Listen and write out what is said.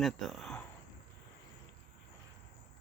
Na to.